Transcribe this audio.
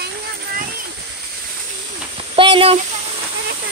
Bueno.